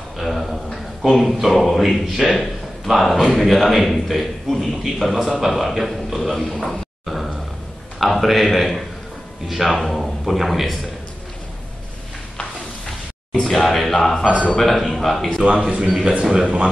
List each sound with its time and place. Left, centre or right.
0.2 s speech: centre
6.4 s a sound: centre
8.0 s speech: centre
12.8 s a sound: centre
14.6 s a man's voice: centre
15.4 s a man's voice: right
16.3 s speech: centre